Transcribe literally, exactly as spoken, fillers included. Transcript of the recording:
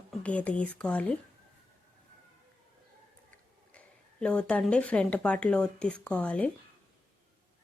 గీత గీసుకోవాలి. లోత్ అండి, front part లోతు తీసుకోవాలి.